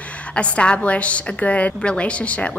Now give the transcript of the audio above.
Establish a good relationship.